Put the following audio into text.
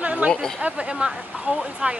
Nothing like this ever in my whole entire